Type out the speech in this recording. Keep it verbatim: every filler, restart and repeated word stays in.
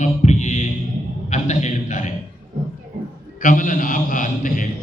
ಪ್ರಿಯೆ ಅಂತ ಹೇಳ್ತಾರೆ, ಕಮಲನಾಭ ಅಂತ ಹೇಳ್ತಾರೆ.